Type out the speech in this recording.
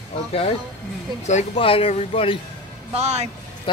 Okay? Say goodbye to everybody. Bye.